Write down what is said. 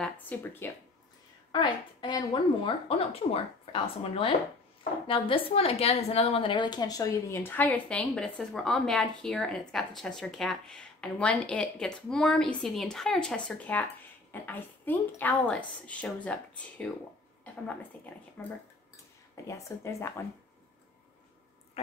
That's super cute. All right, and one more. Oh no, two more for Alice in Wonderland. Now this one, again, is another one that I really can't show you the entire thing, but it says we're all mad here, and it's got the Cheshire Cat. And when it gets warm, you see the entire Cheshire Cat, and I think Alice shows up too, if I'm not mistaken. I can't remember. But yeah, so there's that one.